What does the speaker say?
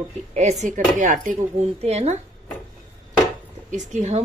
रोटी ऐसे करके आटे को गूंदते हैं ना, तो इसकी हम।